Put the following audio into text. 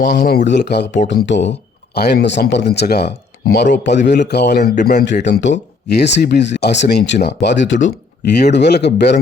వాహనం విడుదల కాకపోవడంతో ఆయన్ను సంప్రదించగా మరో 10,000 కావాలని డిమాండ్ చేయడంతో ఏసీబీ ఆశ్రయించిన బాధితుడు 7,000కు బేరం.